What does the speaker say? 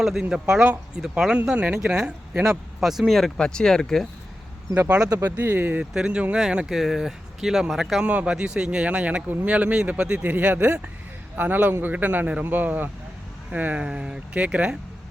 அல்லது இந்த பழம், இது பழம்னு தான் நினைக்கிறேன். ஏன்னா பசுமையாக இருக்குது, பச்சையாக இருக்குது. இந்த பழத்தை பற்றி தெரிஞ்சவங்க எனக்கு கீழே மறக்காமல் பதிவு செய்யுங்க. ஏன்னா எனக்கு உண்மையாலுமே இதை பற்றி தெரியாது. அதனால் உங்கள்கிட்ட நான் ரொம்ப கேட்குறேன்.